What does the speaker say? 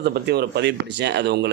அதை பற்றி ஒரு பதிவு படித்தேன். அது உங்களுக்கு.